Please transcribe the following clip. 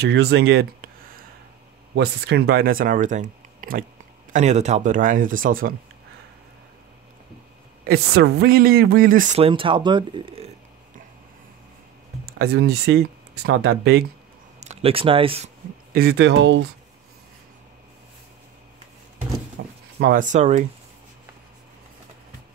You're using it, what's the screen brightness and everything, like any other tablet or any other cell phone. It's a really, really slim tablet. As you can see, it's not that big. Looks nice, easy to hold. My bad, sorry.